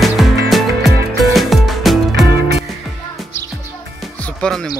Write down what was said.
Super ఉంది.